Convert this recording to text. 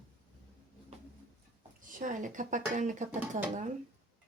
Şöyle kapaklarını kapatalım.